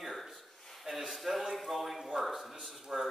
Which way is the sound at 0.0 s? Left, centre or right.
Centre.